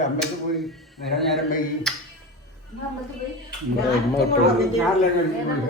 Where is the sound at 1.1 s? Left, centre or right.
Centre.